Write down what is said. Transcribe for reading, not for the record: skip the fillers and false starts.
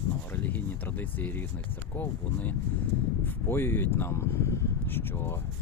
Релігійні традиції різних церков, вони впоюють нам, що